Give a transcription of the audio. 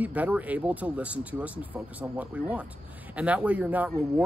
better able to listen to us and focus on what we want. And that way you're not rewarding.